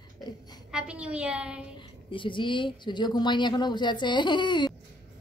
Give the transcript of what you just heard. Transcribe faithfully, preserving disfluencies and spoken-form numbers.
Happy new year. সুজি, সুজিও ঘুমায়নি এখনো, বসে আছে।